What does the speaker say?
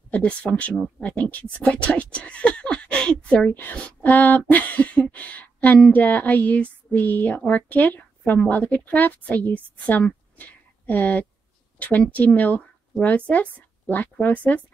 A dysfunctional, I think it's quite tight. Sorry. And I used the orchid from Wild Orchid Crafts. I used some 20 mil roses, black roses.